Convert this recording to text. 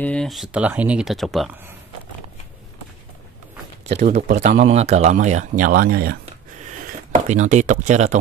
Setelah ini kita coba. Jadi untuk pertama memang agak lama ya nyalanya ya, tapi nanti tokcer atau